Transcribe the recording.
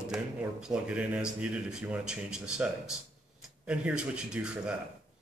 In or plug it in as needed if you want to change the settings. And here's what you do for that.